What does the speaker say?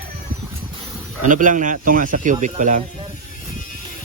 Ano pa lang na? Ito nga sa cubic pa lang.